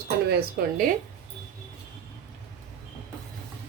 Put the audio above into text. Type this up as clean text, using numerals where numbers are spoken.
వేసుకోండి.